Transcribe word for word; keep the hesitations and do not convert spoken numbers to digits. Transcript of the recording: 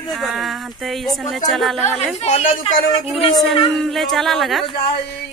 ᱦᱟᱱᱛᱮ ᱤᱭᱟᱹ ᱥᱮᱱ ᱞᱮ ᱪᱟᱞᱟᱜ ᱞᱟᱜᱟᱜ ᱞᱮ, ᱯᱩᱨᱤ ᱥᱮᱱ ᱞᱮ ᱪᱟᱞᱟᱜ ᱞᱟᱜᱟᱜ।